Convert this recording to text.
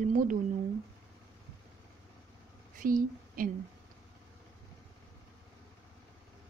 المدن في N.